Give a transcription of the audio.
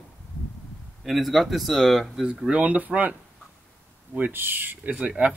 And it's got this this grill on the front, which is like